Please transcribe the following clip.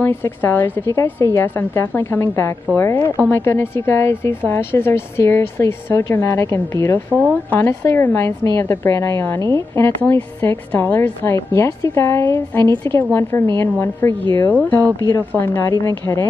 Only $6. If you guys say yes, I'm definitely coming back for it. Oh my goodness, you guys, these lashes are seriously so dramatic and beautiful. Honestly, it reminds me of the brand Ioni, and it's only $6. Like, yes, you guys, I need to get one for me and one for you. So beautiful, I'm not even kidding.